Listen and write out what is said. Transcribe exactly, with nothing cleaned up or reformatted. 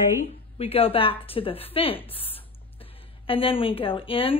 We go back to the fence, and then we go in.